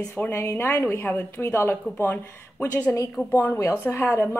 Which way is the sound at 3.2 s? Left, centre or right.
Centre.